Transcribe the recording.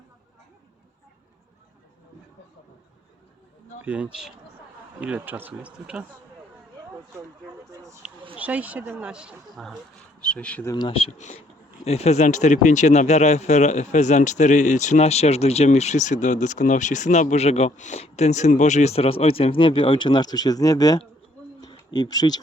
5. Ile czasu jest to czas? 6:17. Aha, 6:17. Efezjan 4:5, jedna wiara, Efezjan 4:13, aż dojdziemy wszyscy do doskonałości Syna Bożego. Ten Syn Boży jest teraz Ojcem w niebie, Ojcze nasz, który jest w niebie. I przyjdź.